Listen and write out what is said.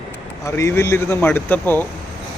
അറിവില്ലിരുന്ന് മടുത്തപ്പോൾ.